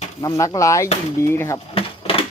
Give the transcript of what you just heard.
น้ำหนักหลายยิ่งดีนะครับ